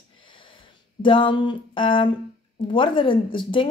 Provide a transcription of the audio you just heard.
Dan worden er dus dingen